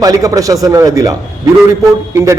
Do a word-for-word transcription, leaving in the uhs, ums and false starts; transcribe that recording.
पालिका प्रशासनाला दिला. Bureau report, India.